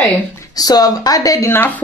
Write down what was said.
Okay, so I've added enough